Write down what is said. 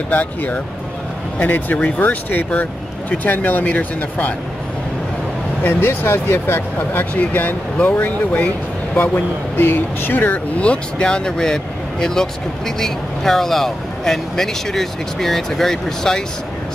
Back here, and it's a reverse taper to 10 millimeters in the front. And this has the effect of actually, again, lowering the weight, but when the shooter looks down the rib, it looks completely parallel. And many shooters experience a very precise